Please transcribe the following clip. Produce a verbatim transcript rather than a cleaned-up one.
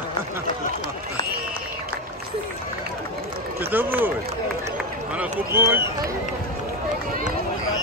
چطور بود؟ آنا خوب بود؟